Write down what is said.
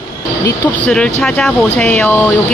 리톱스를 찾아보세요. 여기.